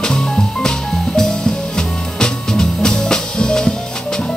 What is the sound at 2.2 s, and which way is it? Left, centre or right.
Music, centre.